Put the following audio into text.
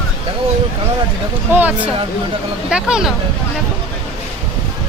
দেখো, কালার আছে, দেখো। ও আচ্ছা, দেখাও না, দেখো।